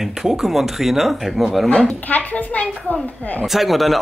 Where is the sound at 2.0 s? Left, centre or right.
Left.